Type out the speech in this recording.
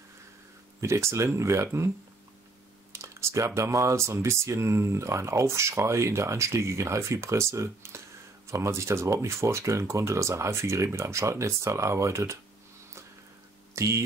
Mit exzellenten Werten. Es gab damals so ein bisschen einen Aufschrei in der einschlägigen HiFi-Presse, weil man sich das überhaupt nicht vorstellen konnte, dass ein HiFi-Gerät mit einem Schaltnetzteil arbeitet. Die